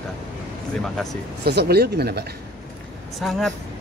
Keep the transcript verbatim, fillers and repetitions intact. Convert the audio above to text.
Terima kasih. Sosok beliau gimana, Pak? Sangat.